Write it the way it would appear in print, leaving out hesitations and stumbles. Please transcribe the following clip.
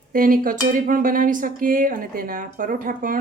તેની કચોરી પણ બનાવી શકીએ અને તેના પરોઠા પણ.